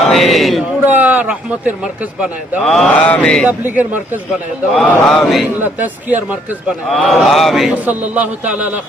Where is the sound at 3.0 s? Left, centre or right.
Centre.